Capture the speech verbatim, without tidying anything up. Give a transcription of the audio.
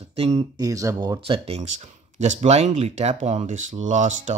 The thing is about settings. Just blindly tap on this last